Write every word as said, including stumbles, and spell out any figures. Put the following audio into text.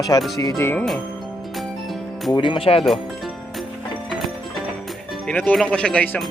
Masyado si Jamie eh. Bully masyado. Tinutulong ko siya, guys, ang